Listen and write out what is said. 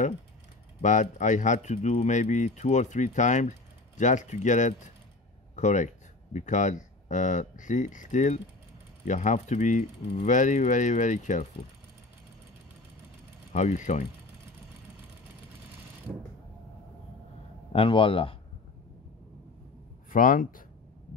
But I had to do maybe 2 or 3 times just to get it correct, because see, still you have to be very, very, very careful how you're sewing. And voila, front,